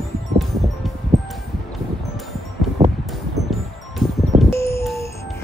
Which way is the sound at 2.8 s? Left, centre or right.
Right.